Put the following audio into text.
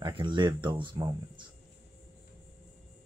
I can live those moments.